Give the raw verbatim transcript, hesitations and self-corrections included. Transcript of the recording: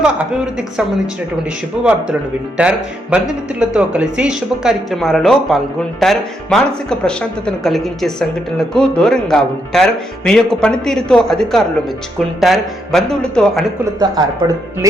అభివృద్ధికి సంబంధించినటువంటి శుభవార్తలను వింటారు. బంధుమిత్రులతో కలిసి శుభ కార్యక్రమాలలో పాల్గొంటారు. మానసిక ప్రశాంతతను కలిగించే సంఘటనలకు దూరంగా ఉంటారు. మీ యొక్క పనితీరుతో అధికారులు మెచ్చుకుంటారు. బంధువులతో అనుకూలత ఏర్పడుతుంది.